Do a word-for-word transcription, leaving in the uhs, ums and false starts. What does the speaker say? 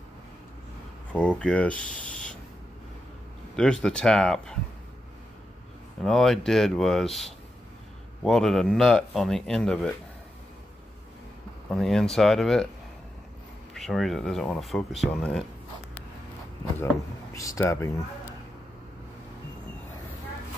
Focus. There's the tap. And all I did was welded a nut on the end of it, on the inside of it. For some reason it doesn't want to focus on it as I'm stabbing.